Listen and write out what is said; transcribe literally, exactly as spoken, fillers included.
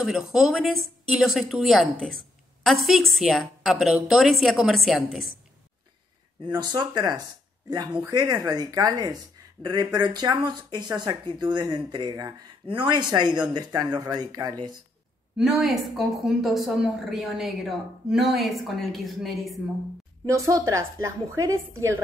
De los jóvenes y los estudiantes. Asfixia a productores y a comerciantes. Nosotras, las mujeres radicales, reprochamos esas actitudes de entrega. No es ahí donde están los radicales. No es con Juntos Somos Río Negro, no es con el kirchnerismo. Nosotras, las mujeres y el